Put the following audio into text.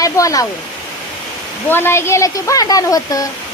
काय बोलावं, बोलाय गेलं की भांडण होतं.